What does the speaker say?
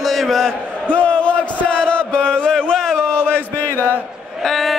Red. The Oaks of Burnley will always be there.